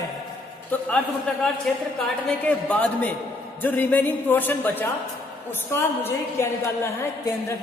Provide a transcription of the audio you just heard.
तो अर्धवृत्ताकार क्षेत्र काटने के बाद में जो रिमेनिंग पोर्शन बचा उसका मुझे क्या निकालना है, केंद्रक।